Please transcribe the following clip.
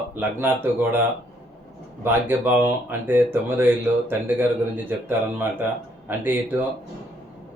లగ్నాత్తు కూడా భాగ్యభావం అంటే తొమ్మిదో ఇల్లు తండ్రి గారి గురించి చెప్తారనమాట. అంటే ఇటు.